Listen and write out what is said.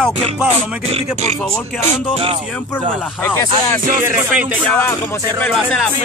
Que pao, no me critiques por favor, que ando siempre relajado. Es que eso es así de repente, ya va, como siempre lo hace la.